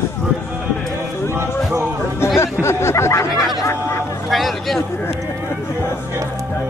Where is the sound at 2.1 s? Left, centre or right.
Left.